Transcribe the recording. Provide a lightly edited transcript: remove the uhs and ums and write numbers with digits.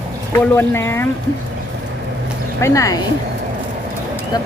กลัวลวนน้ำ ไปไหน จะ